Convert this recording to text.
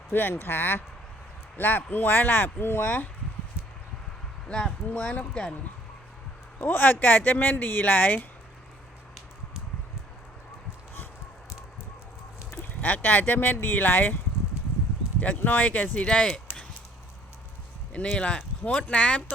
เพื่อนขา ลาบงัว ลาบงัว ลาบงัวนำกัน โอ้ อากาศจะแม่นดีหลาย อากาศจะแม่นดีหลาย จักหน่อยก็สิได้ นี่ล่ะ หดน้ำ